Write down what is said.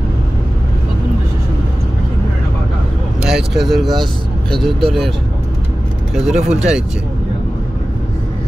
Guys, খেজুর গাছ, খেজুর ধরের, খেজুরে ফুল ছাড়িচ্ছে।